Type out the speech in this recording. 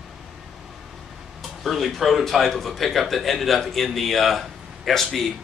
Early prototype of a pickup that ended up in the SB.